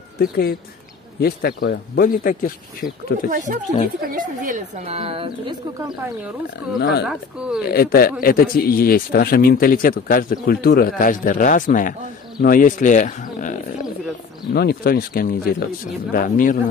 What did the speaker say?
Тыкает. Есть такое? Были такие случаи? Кто-то площадке дети, конечно, делятся на турецкую компанию, русскую, казахскую. Это есть, потому что менталитет у каждой, культура каждая разная. Но если... Ну, никто ни с кем не дерется. Да, мирно.